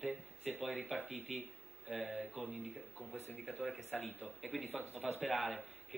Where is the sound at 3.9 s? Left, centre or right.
Centre.